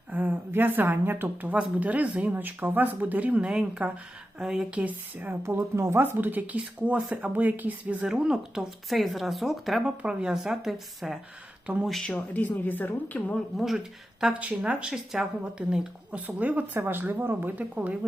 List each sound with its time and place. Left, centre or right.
0.1 s speech: right; by 4.8 s centre
4.8 s speech: right
5.4 s speech: right
6.1 s speech: right
8.0 s speech: centre
10.0 s speech: centre
11.6 s speech: centre
11.9 s speech: centre
12.1 s speech: left
13.6 s speech: centre
14.3 s speech: centre
16.2 s speech: right